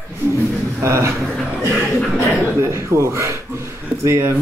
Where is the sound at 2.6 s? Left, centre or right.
Right.